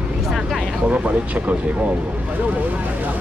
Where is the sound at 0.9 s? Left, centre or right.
Right.